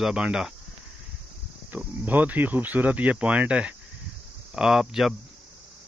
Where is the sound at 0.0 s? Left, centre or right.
Centre.